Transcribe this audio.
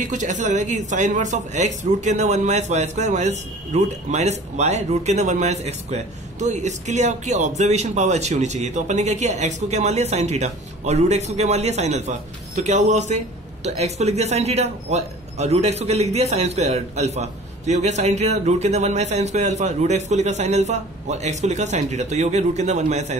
कुछ ऐसा लग रहा है कि sine inverse of x root के अंदर 1 minus y square minus root minus y root के अंदर 1 minus x square. तो इसके लिए आपकी ऑब्जर्वेशन पावर अच्छी होनी चाहिए। तो अपन ने क्या किया, एक्स को क्या मान लिया साइन थीटा और रूट एक्स को क्या मान लिया साइन अल्फा। तो क्या हुआ उससे, तो एक्स को लिख दिया साइन थीटा और रूट एक्स को क्या लिख दिया sine square alpha. तो ये हो गया sine theta root के अंदर 1 minus sine square alpha, root x को लिखा साइन अल्फा और एक्स को लिखा साइन थीटा। तो ये हो गया रूट के अंदर 1 माइनस साइन।